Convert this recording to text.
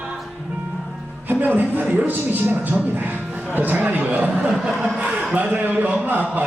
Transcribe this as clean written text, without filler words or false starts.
한 명은 행사를 열심히 진행한 저입니다. 자, 장난이고요. 맞아요. 우리 엄마 아빠.